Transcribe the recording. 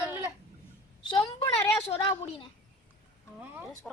சொம்பு நிறைய சொரா புடினே.